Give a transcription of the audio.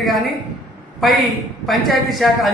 కానీ పై పంచాయతీ శాఖ.